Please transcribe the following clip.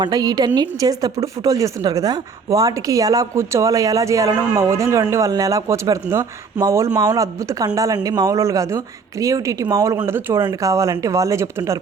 అంటే వీటన్నిటిని చేసేటప్పుడు ఫోటోలు తీస్తుంటారు కదా, వాటికి ఎలా కూర్చోవాలో ఎలా చేయాలనో మా ఉదయం చూడండి వాళ్ళని ఎలా కూర్చోబెడుతుందో. మా వాళ్ళు మామూలు అద్భుత కండాలండి, మామూలు వాళ్ళు కాదు. క్రియేటివిటీ మామూలుగా ఉండదు. చూడండి కావాలంటే వాళ్ళే చెప్తుంటారు.